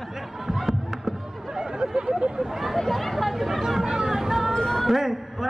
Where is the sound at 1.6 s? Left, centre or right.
Centre.